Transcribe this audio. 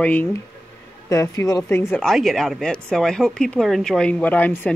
The few little things that I get out of it. So I hope people are enjoying what I'm sending.